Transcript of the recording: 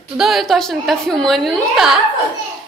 Toda hora eu tô achando que tá filmando e não tá.